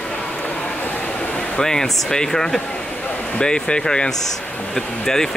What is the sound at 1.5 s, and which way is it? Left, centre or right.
Speech, centre.